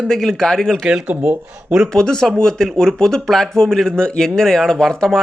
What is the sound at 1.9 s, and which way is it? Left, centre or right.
A man's voice, centre.